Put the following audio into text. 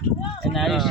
એને આયુષ્ય.